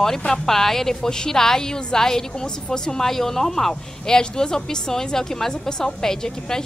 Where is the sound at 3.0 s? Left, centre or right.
Centre.